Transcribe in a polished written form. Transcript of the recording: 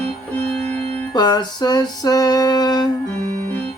പ സ സ.